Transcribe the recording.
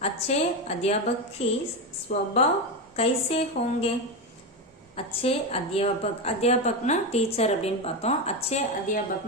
अच्छे अध्यापक की स्वभाव कैसे होंगे? अच्छे अध्यापक, அத்தியாபக்னா டீச்சர் அப்படின்னு பார்த்தோம். அச்சே அத்தியாபக்னா.